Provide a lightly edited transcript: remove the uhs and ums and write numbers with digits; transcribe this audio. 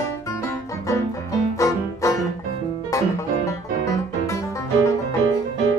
(no speech)